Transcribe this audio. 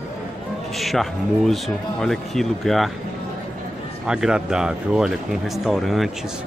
Que charmoso, olha que lugar agradável, olha, com restaurantes.